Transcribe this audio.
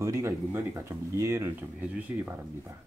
거리가 있는 거니까 좀 이해를 좀 해주시기 바랍니다.